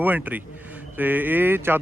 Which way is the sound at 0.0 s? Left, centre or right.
Centre.